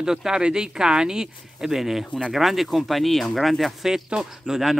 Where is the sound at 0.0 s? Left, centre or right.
Centre.